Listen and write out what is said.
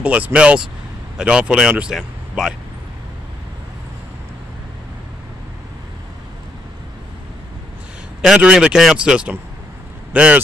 Mills. I don't fully understand. Bye. Entering the camp system. There's